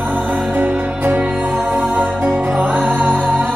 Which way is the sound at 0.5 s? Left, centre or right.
Right.